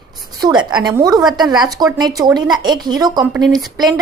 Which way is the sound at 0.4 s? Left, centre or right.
Centre.